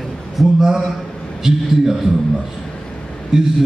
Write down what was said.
Bunlar ciddi yatırımlar. İzmir.